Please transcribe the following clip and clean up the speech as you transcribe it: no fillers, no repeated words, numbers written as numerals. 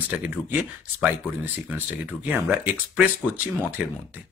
ঢুকিয়ে, স্পাইক প্রোটিনের সিকোয়েন্সটাকে ঢুকিয়ে আমরা এক্সপ্রেস করছি মথের মধ্যে।